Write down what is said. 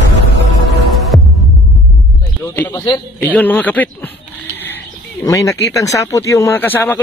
Luto na ba, sir? Ayun mga kapit. May nakitang sapot yung mga kasama ko.